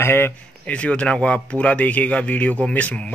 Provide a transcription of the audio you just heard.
है। इस योजना को आप पूरा देखिएगा, वीडियो को मिस।